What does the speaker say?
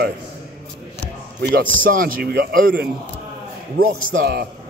We got Sanji, we got Odin, Rockstar.